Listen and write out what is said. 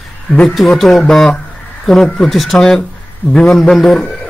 ব্যক্তিগত বা কোনো প্রতিষ্ঠানের বিমানবন্দর।